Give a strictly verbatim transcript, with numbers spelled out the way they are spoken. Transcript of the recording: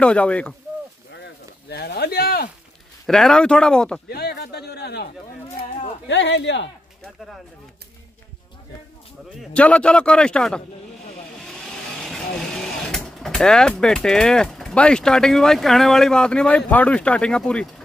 हो जाओ एक रह रहा भी थोड़ा बहुत। चलो चलो करो स्टार्ट। ए बेटे भाई स्टार्टिंग में भाई कहने वाली बात नहीं भाई, फाड़ू स्टार्टिंग है पूरी।